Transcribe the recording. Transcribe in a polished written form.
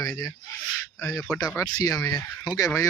છે. હવે ફોટા પાડશી અમે. શું કે ભાઈ?